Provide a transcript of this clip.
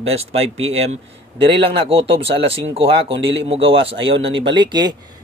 Best 5 PM. Diri lang na kutob sa alas 5 ha. Kung dili mo gawas, ayaw na ni baliki.